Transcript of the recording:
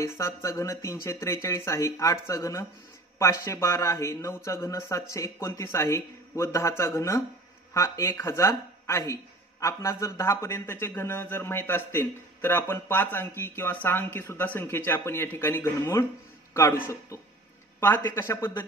7चा घन 343 आहे, 8चा घन 512 आहे, 9चा घन 729 आहे व 10चा घन हा 1000 आहे. आपणास जर 10 पर्यंतचे घन जर माहीत असतील तर आपण 5 अंकी किंवा 6 अंकी सुद्धा संख्येचे आपण या ठिकाणी घनमूळ काढू शकतो. पहा ते कशा पद्धतीने.